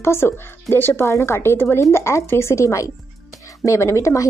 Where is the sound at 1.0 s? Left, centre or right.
Left.